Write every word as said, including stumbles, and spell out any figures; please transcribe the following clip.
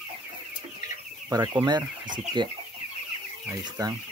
para comer, así que ahí están.